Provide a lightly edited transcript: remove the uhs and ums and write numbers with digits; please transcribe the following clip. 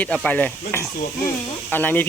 เอาไปเลย มันสิสวบมือ อันไหนมี